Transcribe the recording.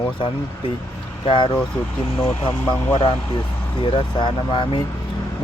santikaro suciṇṇo. Dhammaṃ varantaṃ sirasā namāmi.